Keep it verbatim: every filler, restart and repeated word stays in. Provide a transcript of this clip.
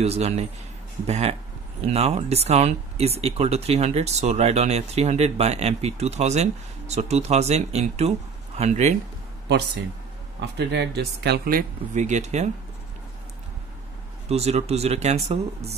Use गर्ने। Now discount is equal to three hundred, so write down here three hundred by M P two thousand, so two thousand into hundred percent. After that, just calculate, we get here two zero two zero cancel.